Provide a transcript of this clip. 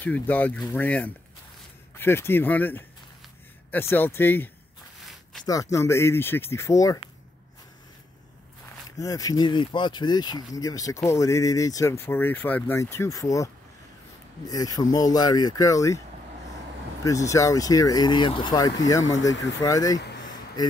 Dodge Ram 1500 SLT, stock number 8064. If you need any parts for this, you can give us a call at 888-748-5924. It's for Mo, Larry, or Curly. Business hours here at 8 a.m. to 5 p.m. Monday through Friday. 8